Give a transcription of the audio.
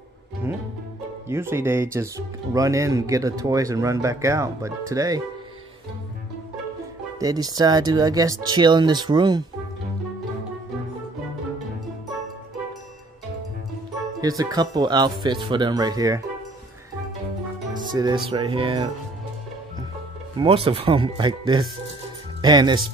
Usually they just run in and get the toys and run back out, but today they decide to, I guess, chill in this room. Here's a couple outfits for them right here. See this right here? Most of them like this, and it's